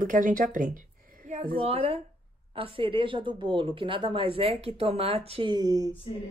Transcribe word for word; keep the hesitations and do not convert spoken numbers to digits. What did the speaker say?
Que a gente aprende. E agora, a cereja do bolo, que nada mais é que tomate.